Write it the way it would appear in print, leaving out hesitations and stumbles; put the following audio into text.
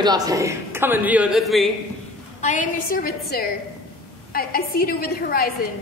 Latte, come and view it with me. I am your servant, sir. I see it over the horizon.